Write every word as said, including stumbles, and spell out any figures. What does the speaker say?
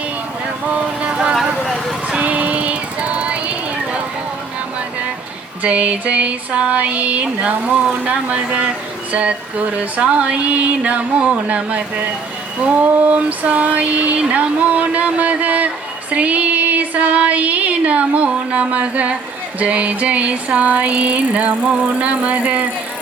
நமோ நமः. ஸ்ரீ சாயி நமோ நமக. ஜெய் ஜெய் சாயி நமோ நமக. சத்குரு சாயி நமோ நமக. ஓம் சாயி நமோ நமக. ஸ்ரீ சாயி நமோ நமக. ஜெய் ஜெய் சாயி நமோ நமக.